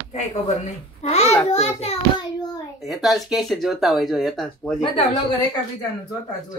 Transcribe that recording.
કઈ ખબર નહીં. હા, જોતા હોય. હેતાંશ કે છે જોતા હોય, જો હેતાંશ પોઝિટિવ. બધા વ્લોગર એકાબીજાનું જોતા જ હોય.